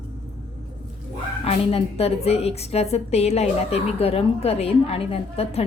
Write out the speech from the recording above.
आणि नंतर जे एक्स्ट्राचं तेल आहे ना, ते मी गरम करेन आणि नंतर थंड.